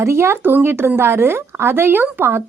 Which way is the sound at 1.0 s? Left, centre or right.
Right.